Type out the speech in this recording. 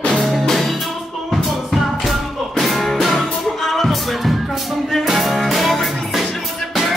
Across from there.